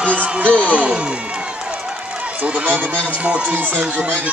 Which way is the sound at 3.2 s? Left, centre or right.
Right.